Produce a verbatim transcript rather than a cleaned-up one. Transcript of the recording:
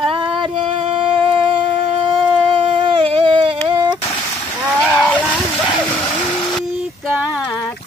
अरे।